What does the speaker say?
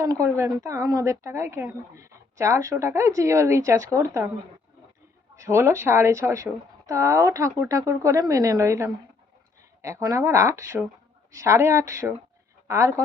করবেন, তা আমাদের টাকায় কেন? 400 টাকায় জিওর রিচার্জ করতাম, হলো 650, তাও ঠাকুর ঠাকুর করে মেনে লইলাম। এখন আবার 800, 850, আর।